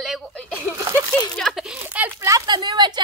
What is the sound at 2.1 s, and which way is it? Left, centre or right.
Speech, right.